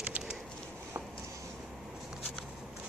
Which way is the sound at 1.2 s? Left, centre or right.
Right.